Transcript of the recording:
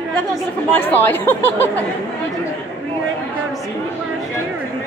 Definitely get it from my side. Were you able to go to school last year, or did